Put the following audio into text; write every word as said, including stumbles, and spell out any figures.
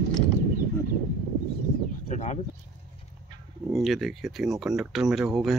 ये देखिए तीनों कंडक्टर मेरे हो गए।